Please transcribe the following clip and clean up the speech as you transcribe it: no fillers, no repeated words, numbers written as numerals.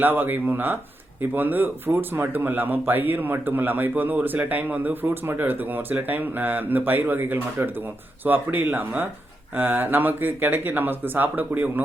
எல்லா வகையும்னா இப்போ வந்து ஃப்ரூட்ஸ் மட்டும் இல்லாமல், பயிர் மட்டும் இல்லாமல், இப்போ வந்து ஒரு சில டைம் வந்து ஃப்ரூட்ஸ் மட்டும் எடுத்துக்குவோம், ஒரு சில டைம் இந்த பயிர் வகைகள் மட்டும் எடுத்துக்குவோம். ஸோ அப்படி இல்லாமல் நமக்கு சாப்பிடக்கூடிய உணவு.